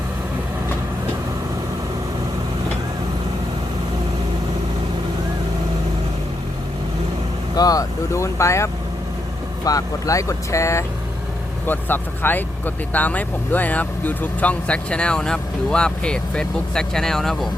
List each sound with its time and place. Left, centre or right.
7.5 s speech: left
11.6 s speech: left; by 17.5 s centre